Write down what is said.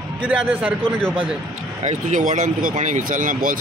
कितें आहा तें सारकें करून घेवपाचें. आयज तुज्या वॉर्डान तुका कोणें विचारना बॉल?